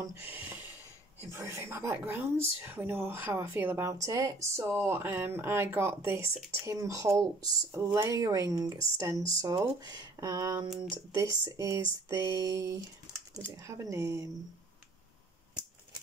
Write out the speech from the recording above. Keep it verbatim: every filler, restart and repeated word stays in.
Improving my backgrounds, we know how I feel about it. So um, I got this Tim Holtz layering stencil, and this is the, does it have a name?